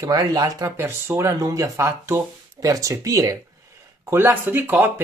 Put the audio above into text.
che magari l'altra persona non vi ha fatto percepire. Con l'asso di coppe.